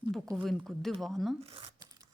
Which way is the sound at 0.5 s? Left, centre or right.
Centre.